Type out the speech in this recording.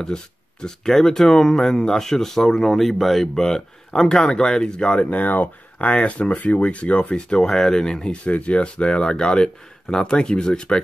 I just gave it to him, and I should have sold it on eBay, but I'm kind of glad he's got it now. I asked him a few weeks ago if he still had it, and he said, yes, Dad, I got it. And I think he was expecting